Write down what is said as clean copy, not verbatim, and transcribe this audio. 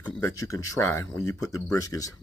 That you can try when you put the briskets